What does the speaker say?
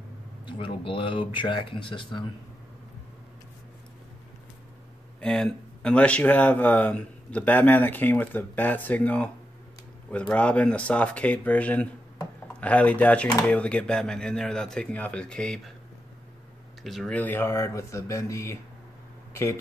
Little globe tracking system. And unless you have the Batman that came with the Batsignal with Robin, the soft cape version, I highly doubt you're going to be able to get Batman in there without taking off his cape. It's really hard with the bendy cape.